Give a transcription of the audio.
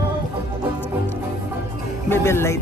Maybe later.